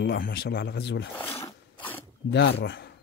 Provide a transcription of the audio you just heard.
الله ما شاء الله على غزولة دارة.